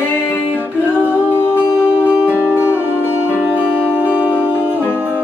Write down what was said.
Blue.